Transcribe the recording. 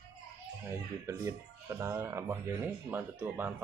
ហើយវាពលាតបដើរបស់យើងនេះបានទទួលបាន។